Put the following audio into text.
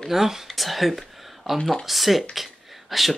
Now, I hope I'm not sick. I should.